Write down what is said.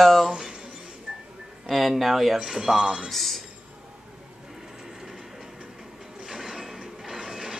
And now you have the bombs.